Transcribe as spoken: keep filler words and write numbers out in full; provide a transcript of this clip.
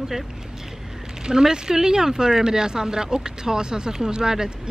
Okej. Men om jag skulle jämföra det med deras andra och ta sensationsvärdet.